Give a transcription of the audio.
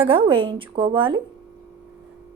వేయించుకోవాలి.